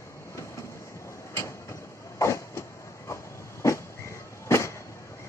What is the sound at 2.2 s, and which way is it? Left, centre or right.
Train, left.